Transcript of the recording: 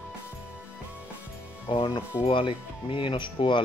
On puoli miinus puoli.